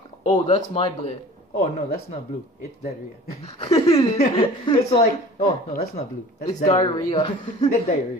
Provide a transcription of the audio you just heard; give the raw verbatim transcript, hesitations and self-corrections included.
Oh, that's my blue. Oh no, that's not blue. It's diarrhea. It's like, oh no, that's not blue. That's It's diarrhea. That's diarrhea.